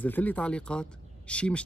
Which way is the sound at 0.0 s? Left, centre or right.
Centre.